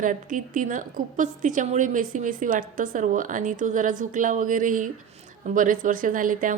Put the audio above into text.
की तिनं खूपच तिच्यामुळे मेसी मेसी वाटतं सर्व. आणि तो जरा झुकला वगैरेही बरेच वर्ष झाले त्या.